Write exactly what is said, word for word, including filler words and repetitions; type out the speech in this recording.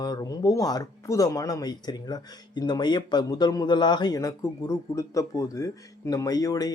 ரொம்பவும் அற்புதமான மை, சரிங்களா? இந்த மையை ப முதல் முதலாக எனக்கு குரு கொடுத்த போது இந்த மையோடைய.